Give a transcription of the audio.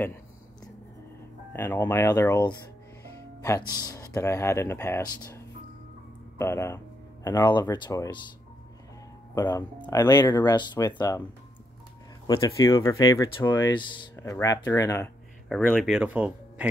And all my other old pets that I had in the past. But and all of her toys. But I laid her to rest with a few of her favorite toys. I wrapped her in a really beautiful pink.